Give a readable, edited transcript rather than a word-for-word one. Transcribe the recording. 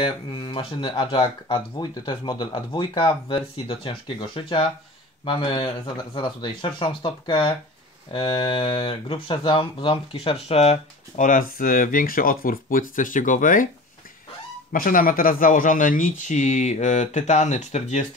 Maszyny Ajag A2, to jest model A2 w wersji do ciężkiego szycia. Mamy zaraz tutaj szerszą stopkę, grubsze ząbki szersze oraz większy otwór w płytce ściegowej. Maszyna ma teraz założone nici tytany 40.